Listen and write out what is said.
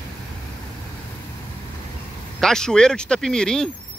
Cachoeiro de Itapemirim.